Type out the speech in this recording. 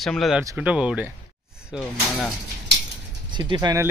వర్షంలో తడుచుకుంటూ పోవుడే. సో మన city final.